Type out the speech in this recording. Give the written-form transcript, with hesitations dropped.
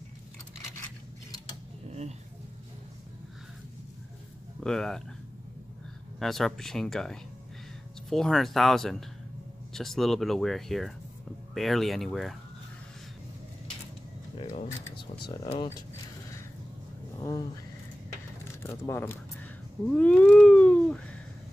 Okay. Look at that. That's our Pachinkai. It's 400,000. Just a little bit of wear here. Barely anywhere. There you go. That's one side out. There you go. At the bottom. Woo!